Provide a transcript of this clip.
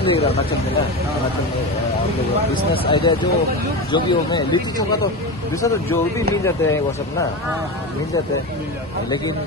अरुणाचल में ना, अरुणाचल में आप लोग बिजनेस आइडिया जो भी हो, मैं लिट्टी चोखा तो दूसरा तो जो भी मिल जाते हैं वो सब ना, मिल जाते हैं, लेकिन।